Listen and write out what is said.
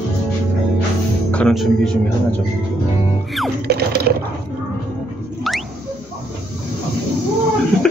그런 준비 중에 하나죠.